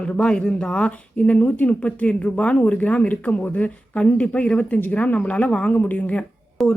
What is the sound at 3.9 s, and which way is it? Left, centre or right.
Speech, centre.